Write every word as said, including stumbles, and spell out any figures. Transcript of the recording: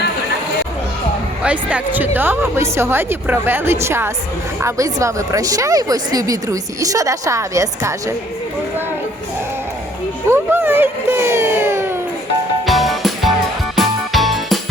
Ось так чудово ми сьогодні провели час. А ми з вами прощаємось, любі друзі. І що наша Амія скаже? Бувайте! Бувайте!